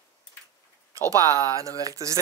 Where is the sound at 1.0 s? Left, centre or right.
Right.